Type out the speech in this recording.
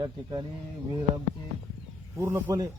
या ठिकाणी विहीर आमची पूर्णपणे.